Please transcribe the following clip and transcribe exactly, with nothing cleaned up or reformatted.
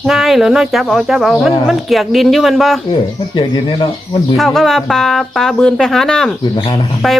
ง่ายเหรอเนาะจับเอาจับเอามันมันเกียกดินอยู่มันบ่ เออมันเจียกดินนี่เนาะมันบืน เท่ากับว่าปลาปลาบืนไปหาน้ำ บืนมาหาน้ำ ไป